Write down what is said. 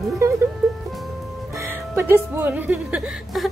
Pedes, Bun.